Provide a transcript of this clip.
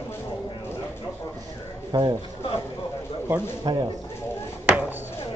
Pass. Pardon? Pass.